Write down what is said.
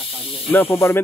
Não, foi um barulho.